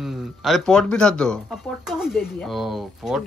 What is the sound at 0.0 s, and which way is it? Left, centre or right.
Speech, centre.